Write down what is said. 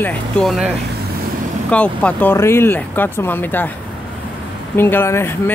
Tuonne kauppatorille katsomaan, minkälainen.